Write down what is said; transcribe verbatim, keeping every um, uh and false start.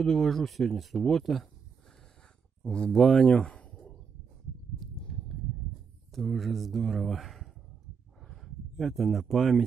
Вожу сегодня суббота в баню. Тоже здорово. Это на память.